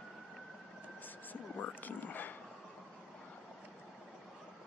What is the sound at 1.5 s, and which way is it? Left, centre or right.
Speech, left.